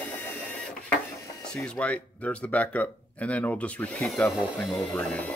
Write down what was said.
C's white, there's the backup, and then we'll just repeat that whole thing over again.